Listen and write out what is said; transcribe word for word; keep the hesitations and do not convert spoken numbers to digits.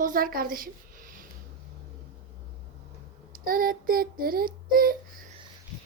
Poz ver kardeşim.